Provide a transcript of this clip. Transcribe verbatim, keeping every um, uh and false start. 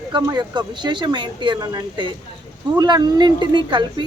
బతుకమ్మ యొక్క విశేషం ఏంటి అని అంటే పూలన్నింటినీ కలిపి.